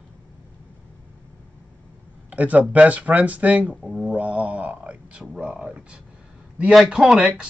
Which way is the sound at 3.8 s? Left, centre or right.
Centre.